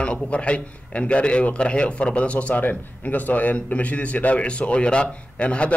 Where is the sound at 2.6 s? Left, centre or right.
Left.